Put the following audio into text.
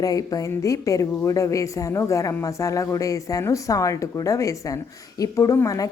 అయిపోయింది. పెరుగు కూడా వేసాను, గరం మసాలా కూడా వేసాను, సాల్ట్ కూడా వేసాను. ఇప్పుడు మన